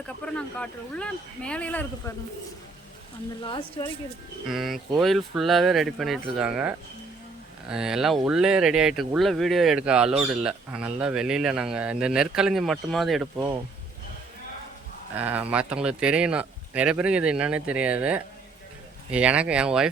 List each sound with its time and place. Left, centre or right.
0.3 s speech: centre
3.4 s speech: centre
4.4 s speech: centre
15.1 s speech: centre